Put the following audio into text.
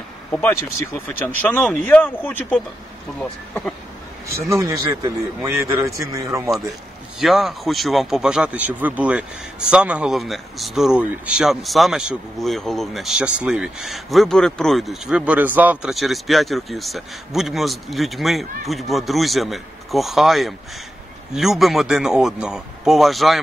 Побачив всіх лохвичан. Шановні, я вам хочу. Будь ласка. Шановні жителі моєї дорогоцінної громади, я хочу вам побажати, щоб ви були саме головне здорові, саме щоб були головне щасливі. Вибори пройдуть, вибори завтра, через 5 років все. Будьмо з людьми, будьмо друзями, кохаємо, любимо один одного, поважаємо.